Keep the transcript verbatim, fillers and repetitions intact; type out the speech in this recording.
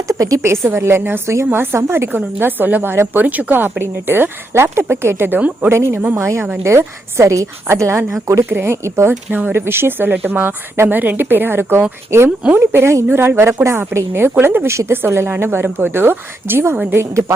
பத்தி பேச வரல, நான் சுயமா சம்பாதிக்கணும்னு தான் சொல்ல வரேன், புரிஞ்சுக்கோ அப்படின்னுட்டு லேப்டாப்பை கேட்டதும் உடனே நம்ம மாயா வந்து சரி அதெல்லாம் நான் கொடுக்குறேன், இப்போ நான் ஒரு விஷயம் சொல்லட்டுமா, நம்ம ரெண்டு பேரா இருக்கோம், ஏன் மூணு பேரா இன்னொரு ஆள் வரக்கூடா அப்படின்னு குழந்தை விஷயத்த சொல்லலான்னு வரும்போது ஜீவா வந்து இங்க.